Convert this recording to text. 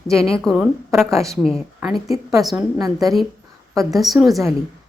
जेणेकरून प्रकाश मिळेल. आणि तिथपासून नंतर ही पद्धत सुरू झाली.